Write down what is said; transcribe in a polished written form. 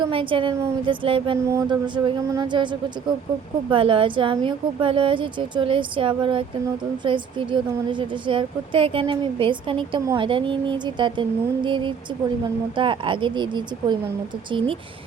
My channel Moumita's life and more. তোমরা সবাই কেমন আছো? আশা করছি খুব খুব খুব ভালো আছো। আমিও খুব ভালো আছি। চলে এসেছি আবারও একটা নতুন ফ্রেশ ভিডিও তোমাদের সাথে শেয়ার করতে। এখানে আমি বেশ খানিকটা ময়দা নিয়ে নিয়েছি, তাতে নুন দিয়ে দিচ্ছি পরিমাণ মতো, আর আগে দিয়ে দিচ্ছি পরিমাণ মতো চিনি।